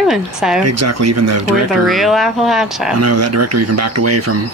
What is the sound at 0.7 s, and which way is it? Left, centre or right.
Speech, right.